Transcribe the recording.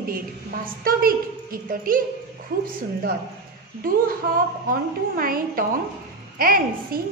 Indeed, ବାସ୍ତବିକ ଗୀତଟି ଖୁବ୍ ସୁନ୍ଦର। Do hop on to my tongue and sing.